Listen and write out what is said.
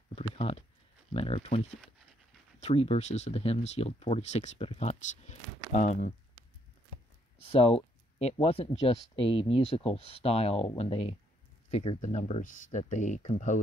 A Birkat, a matter of 23 verses of the hymns yield 46 Birkats. So it wasn't just a musical style when they figured the numbers that they